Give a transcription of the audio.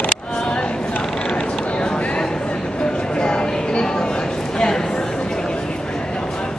Yeah, we need to go. Yes.